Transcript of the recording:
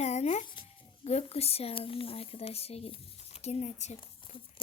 Tane gökkuşağının arkadaşlar yine çekip.